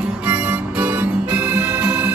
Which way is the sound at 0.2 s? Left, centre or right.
Centre.